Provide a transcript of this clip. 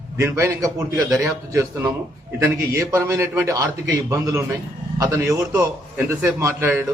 దీనిపైన ఇంకా పూర్తిగా దర్యాప్తు చేస్తున్నాము. ఇతనికి ఏ పరమైనటువంటి ఆర్థిక ఇబ్బందులు ఉన్నాయి, అతను ఎవరితో ఎంతసేపు మాట్లాడాడు.